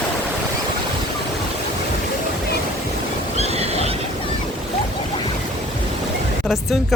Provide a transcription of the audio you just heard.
Растюнька.